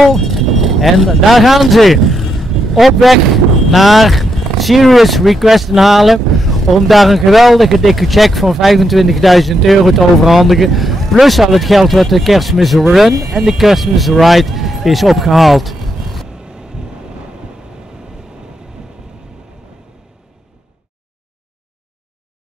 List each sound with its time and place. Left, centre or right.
0.0 s speech: centre
16.3 s vehicle: centre